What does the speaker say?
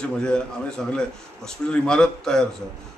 म्हणजे हांवें सांगलें, हॉस्पिटल इमारत तयार आसा.